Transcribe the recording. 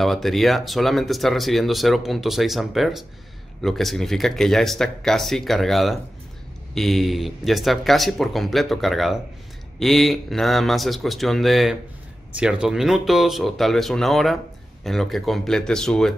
La batería solamente está recibiendo 0.6 amperes, lo que significa que ya está casi cargada y ya está casi por completo cargada. Y nada más es cuestión de ciertos minutos o tal vez una hora en lo que complete su